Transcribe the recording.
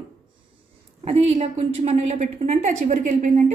అదే ఇలా కొంచెం మనం ఇలా పెట్టుకున్నంటే ఆ చివరికి వెళ్ళిపోయిందంటే.